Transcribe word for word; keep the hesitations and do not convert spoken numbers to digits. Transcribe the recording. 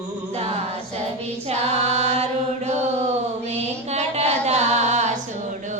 దాస విచారుడు వెంకటదాసుడు.